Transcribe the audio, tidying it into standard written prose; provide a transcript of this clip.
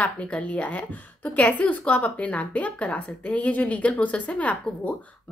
आपने कर लिया है तो कैसे उसको आप अपने नाम पे आप करा सकते हैं। ये जो लीगल प्रोसेस है मैं आपको वो।